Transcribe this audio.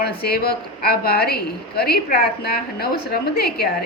પણ સેવક આભારી, કરી પ્રાર્થના નવ શ્રમ દે ક્યારે.